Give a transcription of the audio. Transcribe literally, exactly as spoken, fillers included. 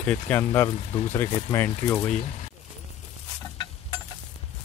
खेत के अंदर दूसरे खेत में एंट्री हो गई है।